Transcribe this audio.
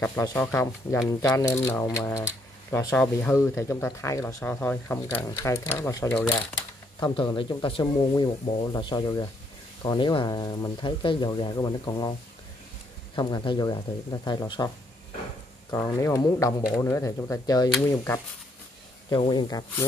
Cặp lò xo không dành cho anh em nào mà lò xo bị hư thì chúng ta thay cái lò xo thôi, không cần thay cả lò xo dầu gà. Thông thường thì chúng ta sẽ mua nguyên một bộ lò xo dầu gà. Còn nếu mà mình thấy cái dầu gà của mình nó còn ngon, không cần thay dầu gà thì chúng ta thay lò xo. Còn nếu mà muốn đồng bộ nữa thì chúng ta chơi nguyên một cặp, chơi nguyên một cặp.